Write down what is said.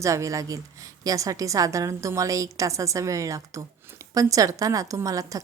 जावे लागेल. यासाठी साधारण तुम्हाला 1 तासाचा वेळ लागतो, पण चढताना तुम्हाला.